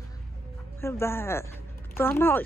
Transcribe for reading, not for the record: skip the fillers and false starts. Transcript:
I have that. But I'm not like